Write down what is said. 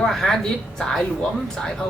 ว่าฮาร์ดดิสก์สายหลวมสาย